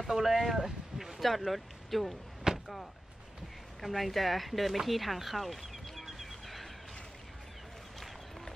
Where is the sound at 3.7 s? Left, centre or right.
Centre.